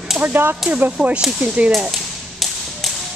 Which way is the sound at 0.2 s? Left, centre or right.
Right.